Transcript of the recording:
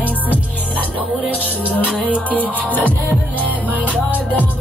And I know that you don't like it, 'cause I never let my guard down.